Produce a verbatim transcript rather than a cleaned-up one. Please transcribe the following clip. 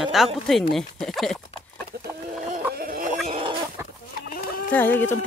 딱 붙어있네. 자, 여기 좀.